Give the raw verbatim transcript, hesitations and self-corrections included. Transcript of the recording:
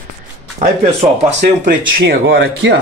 Aí, pessoal, passei um pretinho agora aqui, ó.